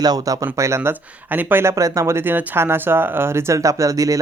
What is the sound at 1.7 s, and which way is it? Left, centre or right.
Speech, right.